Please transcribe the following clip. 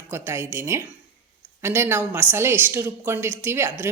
ಮಾಡ್ಕೋತಾ ಇದ್ದೀನಿ. ಅಂದರೆ ನಾವು ಮಸಾಲೆ ಎಷ್ಟು ರುಬ್ಕೊಂಡಿರ್ತೀವಿ ಅದ್ರ.